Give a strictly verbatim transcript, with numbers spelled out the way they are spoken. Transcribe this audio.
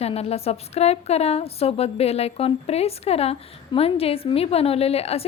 चॅनलला सबस्क्राईब करा, सोबत bell icon press करा, म्हणजेच मी बनवलेले असे.